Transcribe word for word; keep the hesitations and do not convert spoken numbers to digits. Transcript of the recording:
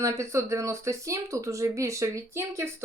На п'ятсот дев'яносто сім, тут уже більше відтінків.